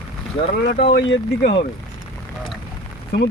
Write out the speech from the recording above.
জরালাটা ওই এর দিকে হবে। সমুদ্র।